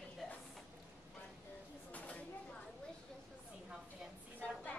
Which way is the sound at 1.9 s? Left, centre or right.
Left.